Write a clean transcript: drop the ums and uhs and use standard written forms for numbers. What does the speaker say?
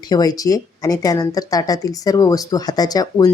ठेवायची आहे आणि त्यानंतर ताटातील सर्व वस्तू हाताच्या.